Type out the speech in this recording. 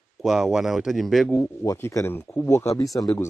Kwa wanaohitaji mbegu, uhakika ni mkubwa kabisa, mbegu.